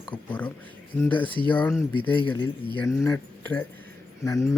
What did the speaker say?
போகிறோம். இந்த சியான் விதைகளில் எண்ணற்ற நன்மை.